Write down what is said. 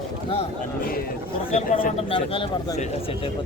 బురకాయలు పడమంటే మెరకాయలే పడతాయి. సెట్ అయిపోతుంది.